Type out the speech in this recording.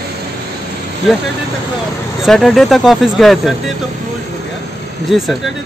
ये सैटरडे तक ऑफिस गए थे। संडे तो क्लोज हो गया। जी सर। सैटरडे।